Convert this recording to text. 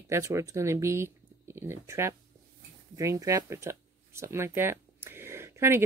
That's where it's going to be, in the trap, drain trap or something like that. Trying to get